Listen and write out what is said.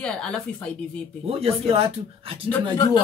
Alafu ifaidi vipi? Wewe hujasikia watu ati tunajua.